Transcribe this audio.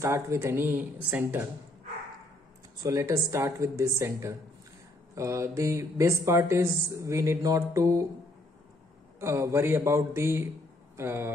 Start with any center. So let us start with this center. The best part is we need not to worry about the